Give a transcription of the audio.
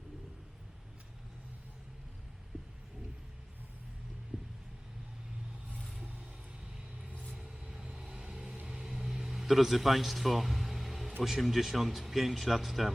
Drodzy Państwo, 85 lat temu.